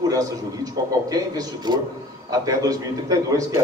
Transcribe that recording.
Segurança jurídica a qualquer investidor até 2032, que é